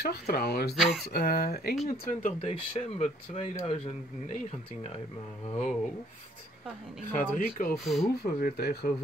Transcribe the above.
Ik zag trouwens dat 21 december 2019 uit mijn hoofd Oh, in Engeland. gaat Rico Verhoeven weer tegen